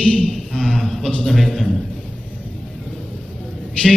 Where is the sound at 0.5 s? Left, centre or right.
Centre.